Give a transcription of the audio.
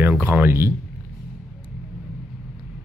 Un grand lit.